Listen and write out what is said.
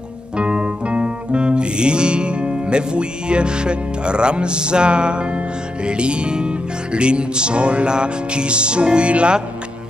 היא מבוישת רמזה לי למצוא לה כיסוי.